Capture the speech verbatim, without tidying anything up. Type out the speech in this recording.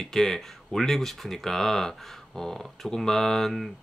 있게 올리고 싶으니까 어, 조금만.